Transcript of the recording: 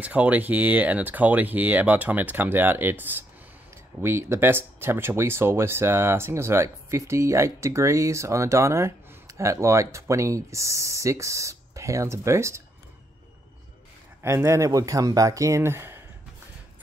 It's colder here and it's colder here, and by the time it comes out, the best temperature we saw was I think it was like 58 degrees on a dyno at like 26 pounds of boost. And then it would come back in.